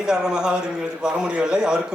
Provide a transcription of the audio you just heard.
காரணமாக அவர் இங்கு வர முடியவில்லை. அவருக்கு.